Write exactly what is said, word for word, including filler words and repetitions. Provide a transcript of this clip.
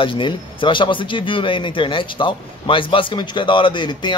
nele. Você vai achar bastante review aí na internet e tal, mas basicamente o que é da hora dele, tem